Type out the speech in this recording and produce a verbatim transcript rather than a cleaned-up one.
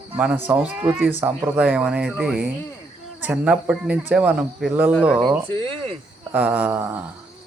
మన సంస్కృతి సంప్రదాయం అనేది చిన్నప్పటి నుంచే మనం పిల్లల్లో.